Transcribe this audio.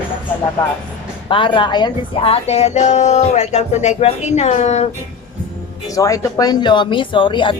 Sa labas. Para, ayan din si ate. Hello! Welcome to Negrang Ina. So, ito po yung lomi. Sorry at